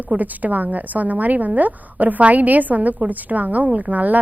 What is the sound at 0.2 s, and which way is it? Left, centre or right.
A woman's voice, right.